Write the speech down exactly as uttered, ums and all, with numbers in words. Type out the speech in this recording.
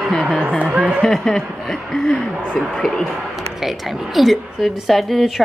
So pretty. Okay, time to eat it. So I decided to try.